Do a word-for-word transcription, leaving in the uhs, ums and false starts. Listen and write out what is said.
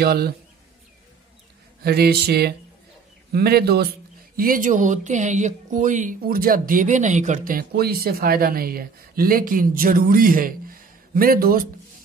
जल, रेशे। मेरे दोस्त ये जो होते हैं ये कोई ऊर्जा देवे नहीं करते हैं, कोई इससे फायदा नहीं है, लेकिन जरूरी है मेरे दोस्त।